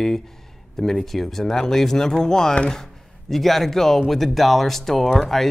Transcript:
The Minicubes. And that leaves number one. You got to go with the dollar store ice